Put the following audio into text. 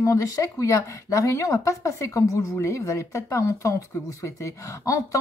D'échec où il y a la réunion va pas se passer comme vous le voulez, vous n'allez peut-être pas entendre ce que vous souhaitez entendre.